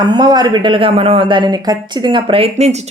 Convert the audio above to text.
అమ్మవారి బిడ్డలుగా మనం దానిని ఖచ్చితంగా ప్రయత్నించి.